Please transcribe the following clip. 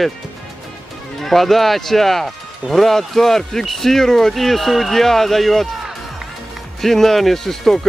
Подача. Вратарь фиксирует, и судья дает финальный свисток.